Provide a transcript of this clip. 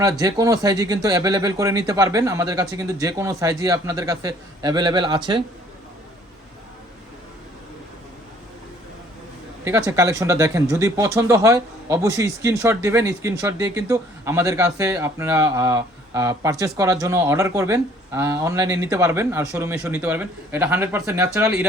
আপনারা যে কোনো সাইজই কিন্তু অ্যাভেলেবেল করে নিতে পারবেন। আমাদের কাছে কিন্তু যে কোনো সাইজই আপনাদের কাছে অ্যাভেলেবেল আছে। ঠিক আছে, কালেকশনটা দেখেন, যদি পছন্দ হয় অবশ্যই স্ক্রিনশট দিবেন। স্ক্রিনশট দিয়ে কিন্তু আমাদের কাছে আপনারা পারচেস করার জন্য অর্ডার করবেন, অনলাইনে নিতে পারবেন আর শোরুমে এসেও নিতে পারবেন। এটা 100% ন্যাচারাল।